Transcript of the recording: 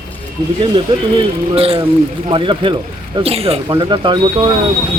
দুদিকে মেপে তুমি মাটিটা ফেলো, তাহলে সুবিধা হবে। কন্ট্রাক্টর তার মতো।